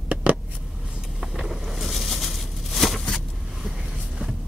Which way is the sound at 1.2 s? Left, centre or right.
Centre.